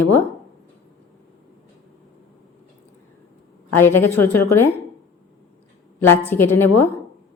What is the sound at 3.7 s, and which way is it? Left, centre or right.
Speech, centre.